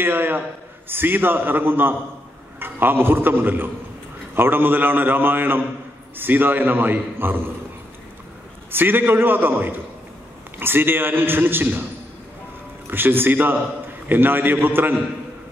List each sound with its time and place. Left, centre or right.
0.0 s a man's voice: right
8.7 s a man's voice: right
12.8 s a man's voice: right